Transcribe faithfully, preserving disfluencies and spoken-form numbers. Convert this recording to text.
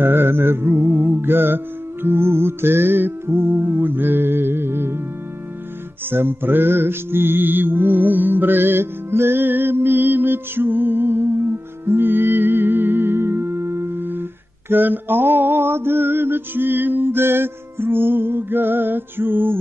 În rugă Tu te pune, să împrăștii umbrele minciunii, că-n adâncimi de rugăciune.